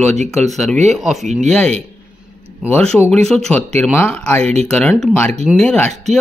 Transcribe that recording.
Geological survey of ઇન્ડિયાએ વર્ષ 1976માં આ એડી કરંટ માર્કિંગને રાષ્ટ્રીય